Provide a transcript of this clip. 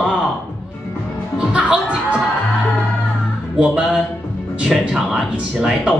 啊！好紧张。我们全场啊，一起来倒。